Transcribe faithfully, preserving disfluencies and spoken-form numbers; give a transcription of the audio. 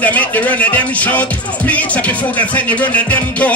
I make the runner them short. Me chop the food and send the runner them go.